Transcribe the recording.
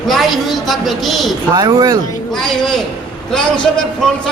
Fly wheel থাকবে কি? Flywheel. Fly wheel. ক্র্যাঙ্কশ্যাফটের front.